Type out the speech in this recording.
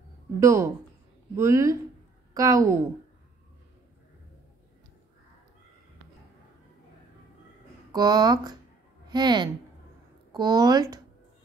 Doe, bull, cow. Cock, hen, colt.